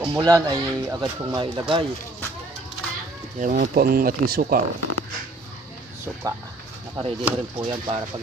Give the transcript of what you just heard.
Umulan ay agad pong mailagay. Yan naman po ang ating suka. Oh. Suka. Naka-ready na rin po yan para pag